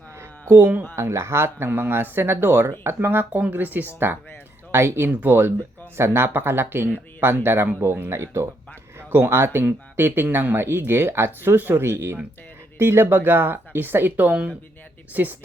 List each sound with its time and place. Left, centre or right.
0.2 s a sound: right
0.9 s speech: right
9.0 s speech: right